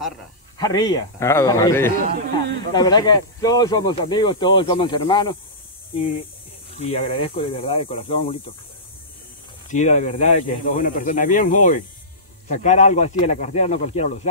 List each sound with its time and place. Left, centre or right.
0.6 s speech: centre
2.0 s a sound: right
2.7 s speech: centre
6.8 s speech: left
9.7 s speech: left